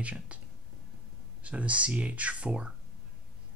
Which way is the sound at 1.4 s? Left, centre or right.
Right.